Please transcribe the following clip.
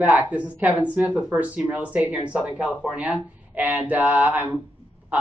Back. This is Kevin Smith with First Team Real Estate here in Southern California, and I'm